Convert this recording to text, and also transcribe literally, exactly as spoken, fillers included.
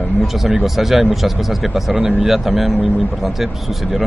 Muchos amigos allá y muchas cosas que pasaron en mi vida también muy muy importantes sucedieron.